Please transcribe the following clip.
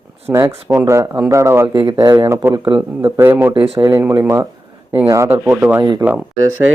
Snacks போன்ற அன்றாட வாழ்க்கைக்கு தேவையான பொருட்கள் இந்த பேமோட்டி செயலியின் மூலிமா நீங்கள் ஆர்டர் போட்டு வாங்கிக்கலாம். இந்த.